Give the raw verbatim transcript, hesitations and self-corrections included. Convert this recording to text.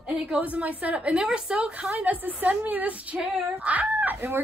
And it goes in my setup. And they were so kind as to send me this chair. Ah! And we're